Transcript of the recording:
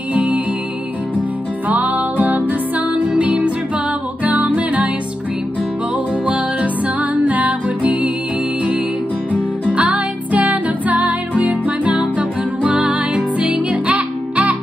If all of the sunbeams were bubble gum and ice cream, oh, what a sun that would be. I'd stand outside with my mouth open wide, singing eh, eh.